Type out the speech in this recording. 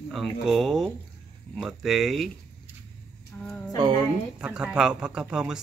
អង្គរ ម្ទេស ពង ผักกะเพรา ผักกะเพรา